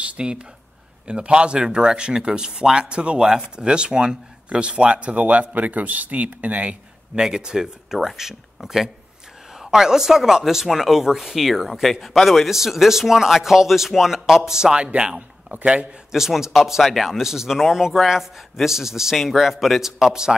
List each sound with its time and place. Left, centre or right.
0.2 s a man's voice: centre
7.2 s a man's voice: centre
16.1 s a man's voice: centre